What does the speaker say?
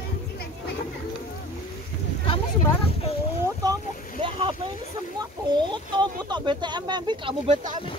Kamu sembarang fotomu. Di HP ini semua foto, foto BTM, kamu BTM.